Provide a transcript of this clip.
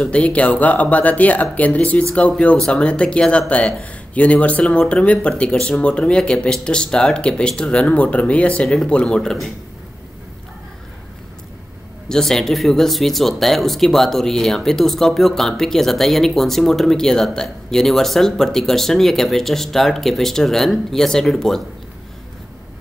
बताइए क्या होगा। अब बात आती है, अब केंद्रीय स्विच का उपयोग सामान्यतः किया जाता है यूनिवर्सल मोटर में, प्रतिकर्षण मोटर में, या capacitor start capacitor run motor में, या shaded pole motor में। जो सेंट्रीफ्यूगल स्विच होता है उसकी बात हो रही है यहाँ पे, तो उसका उपयोग कहाँ पे किया जाता है, यानी कौन सी मोटर में किया जाता है? यूनिवर्सल, प्रतिकर्षण या capacitor start capacitor run या शेडेड पोल।